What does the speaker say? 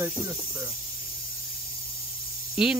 풀렸을 거야. 이.